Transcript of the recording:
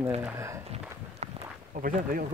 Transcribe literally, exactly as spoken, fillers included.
Oh bah tiens, d'ailleurs.